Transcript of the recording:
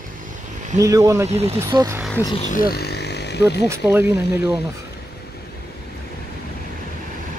1 900 000 лет до 2,5 миллионов.